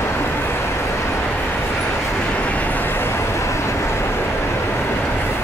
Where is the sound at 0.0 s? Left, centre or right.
Left.